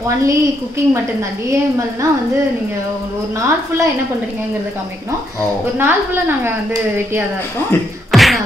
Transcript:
Only cooking மட்டும்தான். டிஏஎம்எல்னா வந்து நீங்கள் ஒரு நாள் ஃபுல்லாக என்ன பண்ணுறீங்கிறத காமிக்கணும். ஒரு நாள் ஃபுல்லாக நாங்கள் வந்து வெட்டியாக தான் இருக்கோம். அதனால.